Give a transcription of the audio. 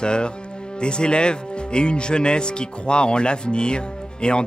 Des élèves et une jeunesse qui croit en l'avenir et en